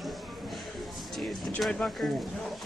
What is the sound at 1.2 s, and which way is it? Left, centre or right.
Speech, centre.